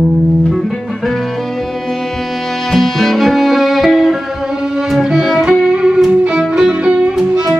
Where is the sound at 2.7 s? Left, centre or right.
Centre.